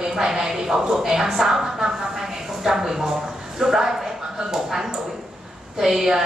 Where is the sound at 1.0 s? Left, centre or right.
Centre.